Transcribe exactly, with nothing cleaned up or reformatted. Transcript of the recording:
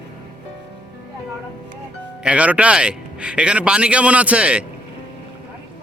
এগারোটায়। এখানে পানি কেমন আছে?